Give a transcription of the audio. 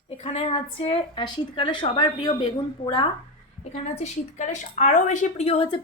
এখানে আছে শীতকালে সবার প্রিয় বেগুন পোড়া। এখানে আছে শীতকালে আরও বেশি প্রিয় হচ্ছে।